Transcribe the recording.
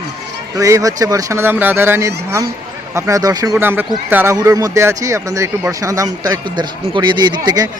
তো এই হচ্ছে বরসানা ধাম রাধারানীর ধাম। আপনারা দর্শন করুন, আমরা খুব তাড়াহুড়োর মধ্যে আছি। আপনাদের একটু বরসানা ধামটা একটু দর্শন করিয়ে দিই এদিক থেকে।